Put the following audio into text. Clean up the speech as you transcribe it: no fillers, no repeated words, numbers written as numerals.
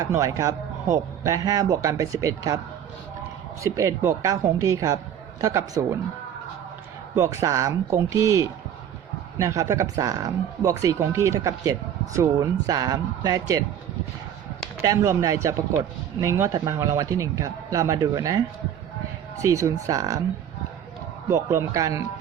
หน่วยครับ6และ5บวกกันเป็น11ครับ11บวก9คงที่ครับเท่ากับ0บวก3คงที่ นะครับเท่ากับ3บวก4คงที่เท่ากับ7 0 3และ7แต้มรวมใดจะปรากฏในงวดถัดมาของรางวัลที่1ครับเรามาดูนะ403บวกรวมกัน